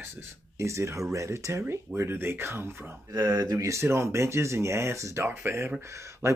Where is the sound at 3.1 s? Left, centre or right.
Right.